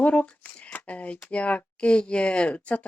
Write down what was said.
Який це.